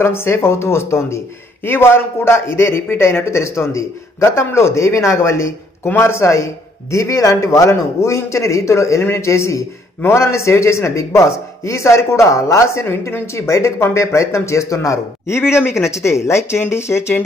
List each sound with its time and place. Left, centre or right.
0.0 s a man's voice: left
1.6 s a man's voice: left
9.0 s a man's voice: left
12.9 s a man's voice: left
13.9 s a man's voice: left
15.5 s a man's voice: left